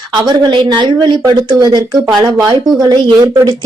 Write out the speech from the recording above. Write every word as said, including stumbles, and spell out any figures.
அவர்களை நல்வழிப்படுத்துவதற்கு பல வாய்ப்புகளை ஏற்படுத்தி.